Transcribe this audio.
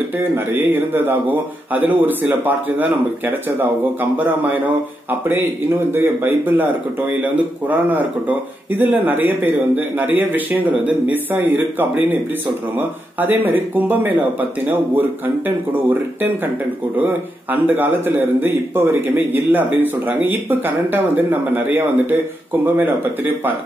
நிறைய இருந்ததாகவும் அதுல ஒரு சில பார்ட் தான் நமக்கு கிடைச்சதாகவும், கம்பராமாயணம் அப்படியே இன்னும் வந்து பைபிளா இருக்கட்டும் இல்ல வந்து குரானா இருக்கட்டும், இதுல நிறைய பேர் வந்து நிறைய விஷயங்கள் வந்து மிஸ் ஆகி இருக்கு அப்படின்னு எப்படி சொல்றோமோ அதே மாதிரி கும்பமேளாவை பத்தின ஒரு கண்டென்ட் கூட, ஒரு ரிட்டன் கண்டென்ட் கூட அந்த காலத்துல இருந்து இப்ப வரைக்குமே இல்ல அப்படின்னு சொல்றாங்க. இப்ப கரண்டா வந்து நம்ம நிறைய வந்துட்டு கும்பமேளா பத்தி.